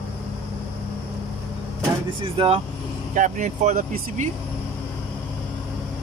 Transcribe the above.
And this is the cabinet for the PCB.